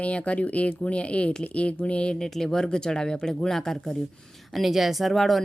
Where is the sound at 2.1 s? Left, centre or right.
Centre.